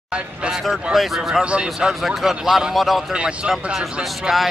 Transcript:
I was third place. I was running as hard as I could. A lot of mud out there. My temperatures were sky